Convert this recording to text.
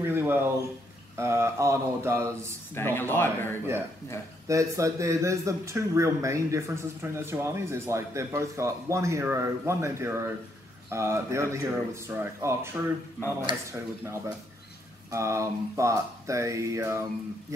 Really well. Arnor does staying alive very well. Yeah. That's like there's the two real main differences between those two armies is like they've both got one hero, one named hero, the only hero with strike. Oh, true. Arnor has two with Malbeth. But they,